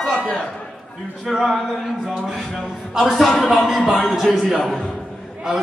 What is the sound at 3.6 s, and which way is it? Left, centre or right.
Speech, centre.